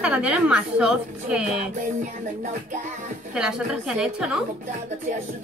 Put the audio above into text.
Esta canción es más soft que las otras que han hecho, ¿no?